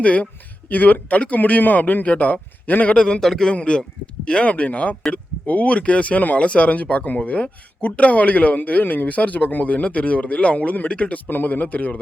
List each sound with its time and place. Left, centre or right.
0.0 s speech: left
0.7 s a man's voice: left
2.9 s a man's voice: left
3.2 s a man's voice: centre
3.5 s a man's voice: left
11.3 s speech: left